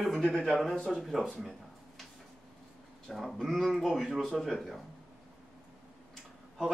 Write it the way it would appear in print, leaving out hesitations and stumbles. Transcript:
문제되지 않으면 써줄 필요 없습니다. 자, 묻는 거 위주로 써줘야 돼요. 허가.